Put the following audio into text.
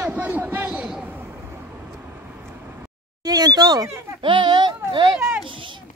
Lleguen todos.